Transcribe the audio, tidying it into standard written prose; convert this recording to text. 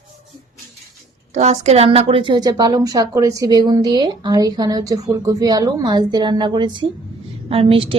তো আজকে রান্না করেছি হচ্ছে পালং শাক করেছি বেগুন দিয়ে, আর এখানে হচ্ছে ফুলকপি আলু মাছ দিয়ে রান্না করেছি, আর মিষ্টি।